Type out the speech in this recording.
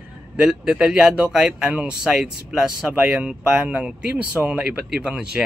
Detalyado kahit anong sides plus sabayan pa ng theme song na iba't ibang genre.